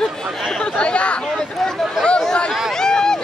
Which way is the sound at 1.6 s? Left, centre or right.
Centre.